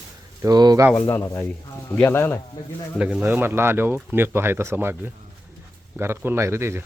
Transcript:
तो गावाला जाणार आहे, गेलाय नाही लग्न म्हटलं आल्यावर नेतो आहे तसं माग. घरात कोण नाही रे त्याच्या.